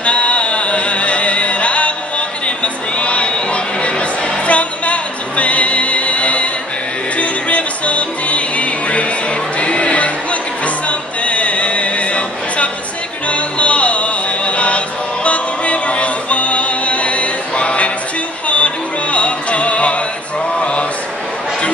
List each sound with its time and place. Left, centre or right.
0.0 s music: left
20.5 s mantra: left